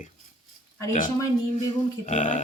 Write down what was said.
আর এই সময় নিম বেগুন খেতে হয়।